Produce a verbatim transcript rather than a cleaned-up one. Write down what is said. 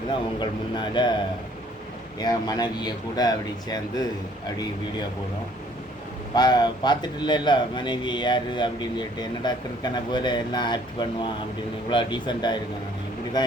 தான் உங்கள் முன்னால் என் மனைவியை கூட அப்படி சேர்ந்து அப்படி வீடியோ போடும். பா பார்த்துட்டு இல்லை இல்லை மனைவி யார் அப்படின்னு சொல்லிட்டு, என்னடா கிறுக்கனை போல் எல்லாம் ஆக்ட் பண்ணுவான் அப்படின்னு, இவ்வளோ டீசெண்டாக இருக்கேன் நான். இப்படி தான்.